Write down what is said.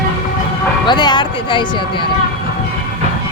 બધે આરતી થાય છે અત્યારે.